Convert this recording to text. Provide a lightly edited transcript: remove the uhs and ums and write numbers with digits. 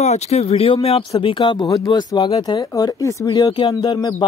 आज के वीडियो में आप सभी का बहुत बहुत स्वागत है। और इस वीडियो के अंदर मैं